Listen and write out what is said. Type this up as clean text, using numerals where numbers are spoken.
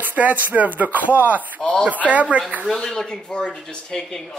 That's the cloth, the fabric. I'm really looking forward to just taking